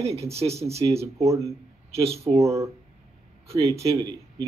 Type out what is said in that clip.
Think consistency is important just for creativity.